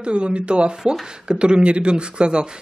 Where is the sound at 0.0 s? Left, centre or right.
Right.